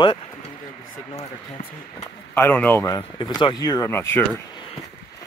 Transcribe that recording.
What? Do you think there'll be signal at our campsite? I don't know, man. If it's out here, I'm not sure.